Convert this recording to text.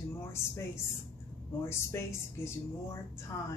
More space. More space gives you more time.